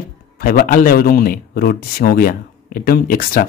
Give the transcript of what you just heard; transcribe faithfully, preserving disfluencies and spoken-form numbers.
फाइभआ आलदायाव दं नै, रुटनि सिङाव गैया, एकदम एक्सट्रा।